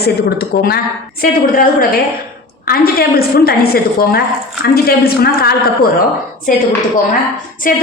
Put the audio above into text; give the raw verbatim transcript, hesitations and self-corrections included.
சேர்த்து கொடுத்துக்கோங்க. சேர்த்து கொடுத்துட்டு அது கூடவே அஞ்சு டேபிள் ஸ்பூன் தண்ணி சேர்த்துக்கோங்க. அஞ்சு டேபிள் ஸ்பூனாக கால் கப்பு வரும். சேர்த்து கொடுத்துக்கோங்க. சேர்த்து.